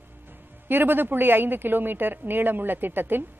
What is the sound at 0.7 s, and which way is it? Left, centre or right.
A woman's voice, right.